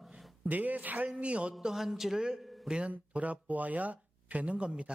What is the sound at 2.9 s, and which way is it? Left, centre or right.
Speech, right.